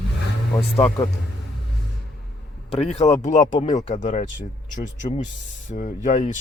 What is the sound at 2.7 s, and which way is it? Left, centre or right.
Speech, left.